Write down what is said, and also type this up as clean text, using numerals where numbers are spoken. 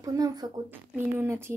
Până am făcut minunățile.